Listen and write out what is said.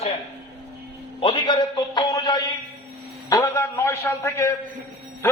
অধিকারের তথ্য অনুযায়ী 2009 সাল থেকে।